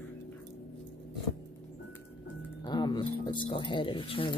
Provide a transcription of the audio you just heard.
Let's go ahead and turn